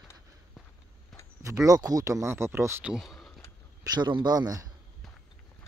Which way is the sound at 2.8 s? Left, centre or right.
Centre.